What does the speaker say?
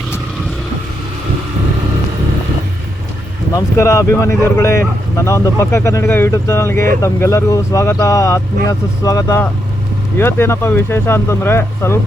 ನಮಸ್ಕಾರ ಅಭಿಮಾನಿ ದೇವರುಗಳೇ, ನನ್ನ ಒಂದು ಪಕ್ಕ ಕನ್ನಡಿಗ ಯೂಟ್ಯೂಬ್ ಚಾನಲ್ಗೆ ತಮಗೆಲ್ಲರಿಗೂ ಸ್ವಾಗತ, ಆತ್ಮೀಯ ಸುಸ್ವಾಗತ. ಇವತ್ತೇನಪ್ಪ ವಿಶೇಷ ಅಂತಂದರೆ, ಸ್ವಲ್ಪ